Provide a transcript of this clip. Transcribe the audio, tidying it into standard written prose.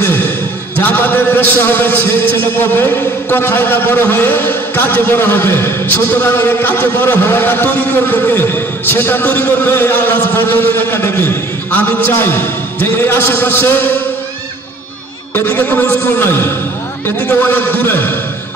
যে আমাদের দেশে হবে সে ছেলে কবে কথায় না বড় হয়ে কাজে বড় হবে। সুতরাং এই কাজে বড় হওয়াটা তৈরি করবে কে? সেটা তৈরি করবে এই আলহাজ বদরুদ্দিন একাডেমি। আমি চাই যে এই আশেপাশে এদিকে কোনো স্কুল নাই, এদিকে অনেক দূরে।